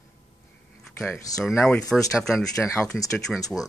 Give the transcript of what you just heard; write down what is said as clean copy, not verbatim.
Okay, so now we first have to understand how constituents work.